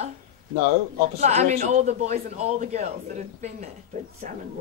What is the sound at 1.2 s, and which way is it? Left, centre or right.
A man's voice, right.